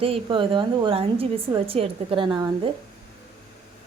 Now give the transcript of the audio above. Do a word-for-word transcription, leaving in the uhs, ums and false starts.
இப்போ இதை வந்து ஒரு அஞ்சு விசில் வச்சு எடுத்துக்கிறேன் நான் வந்து.